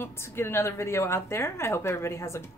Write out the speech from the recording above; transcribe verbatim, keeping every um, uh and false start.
To get another video out there. I hope everybody has a